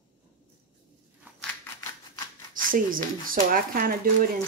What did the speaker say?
season. So I kind of do it in